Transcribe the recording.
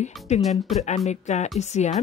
Dengan beraneka isian.